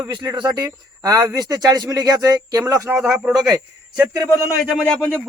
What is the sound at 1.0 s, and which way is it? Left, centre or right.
Speech, right.